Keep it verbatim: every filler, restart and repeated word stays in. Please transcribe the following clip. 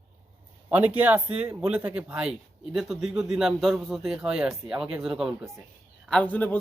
অনেকে আছে বলে থাকে, ভাই এটা তো দীর্ঘদিন আমি দশ বছর থেকে খাওয়াই আসছি, আমাকে একজনে কমেন্ট করছে। আরেকজনে।